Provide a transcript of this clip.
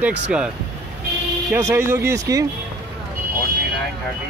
Takes का है। क्या साइज़ होगी इसकी? 49, 30।